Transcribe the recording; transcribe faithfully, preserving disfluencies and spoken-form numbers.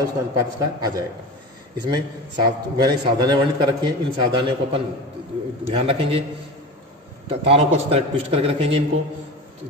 उसका अनुपात इसका आ जाएगा। इसमें साथ मैंने सावधानियाँ वर्णित कर रखी हैं, इन सावधानियों को अपन ध्यान रखेंगे। तारों को अच्छी तरह ट्विस्ट करके रखेंगे इनको।